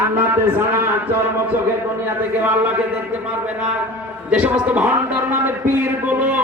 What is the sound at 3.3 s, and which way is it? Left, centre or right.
A man's voice, centre.